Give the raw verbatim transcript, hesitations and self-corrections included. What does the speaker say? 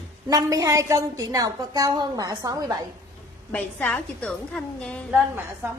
năm mươi hai cân, chị nào có cao hơn mã sáu mươi bảy. bảy mươi sáu chị Tưởng Thanh Nga. Lên mã sáu mươi.